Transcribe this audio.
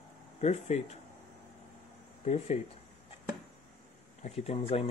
Perfeito. Perfeito. Aqui temos a